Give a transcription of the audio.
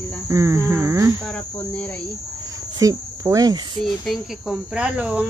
Para poner ahí. Sí, pues. Sí, tengo que comprarlo.